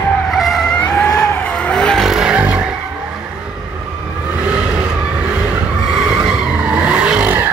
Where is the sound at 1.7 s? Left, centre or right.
Centre.